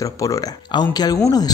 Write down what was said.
por hora. Aunque algunos de